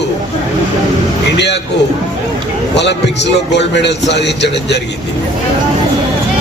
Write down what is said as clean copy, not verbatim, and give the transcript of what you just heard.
ఇండియాకు ఒలింపిక్స్లో gold medal సాధించడం జరిగింది.